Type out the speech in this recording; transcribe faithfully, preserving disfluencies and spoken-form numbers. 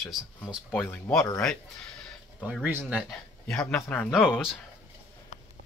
Which is almost boiling water, right? The only reason that you have nothing on those.